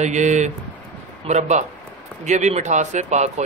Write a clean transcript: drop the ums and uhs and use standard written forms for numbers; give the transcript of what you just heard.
ये मुरब्बा, ये भी मिठास से पाक हो।